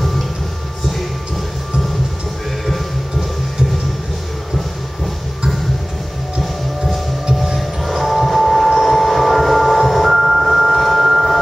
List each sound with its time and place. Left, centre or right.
2.6 s music: centre
7.2 s music: centre
7.8 s train: centre